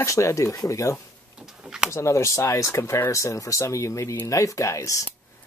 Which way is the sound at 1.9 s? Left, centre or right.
Left.